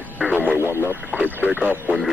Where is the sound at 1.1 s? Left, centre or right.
Right.